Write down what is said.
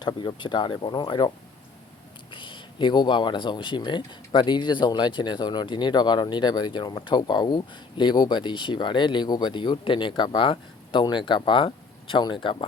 ထပ်ပြီးတော့ဖြစ်တာတယ်ပေါ့နော်အဲ့တော့လေးကိုပါဝါတစ်စုံရှိမယ်ပတ်တီးတစ်စုံလိုက်ချင်တယ်ဆိုတော့ဒီနေ့တော့ကတော့နေ့တိုက်ပတ်တီးကျွန်တော်မထုတ်ပါဘူး။လေးကိုပတ်တီးရှိပါတယ်လေးကိုပတ်တီးကို1နဲ့ကပ်ပါ3နဲ့ကပ်ပါ6နဲ့ကပ်ပါ။